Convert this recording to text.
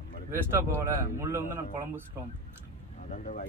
வேஸ்ட்டாக போகல, முள்ளை வந்து நாங்கள் குழம்பு வச்சிட்டோம்.